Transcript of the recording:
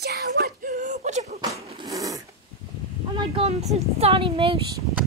Watch out! Oh my god, I'm so sorry, Moosh.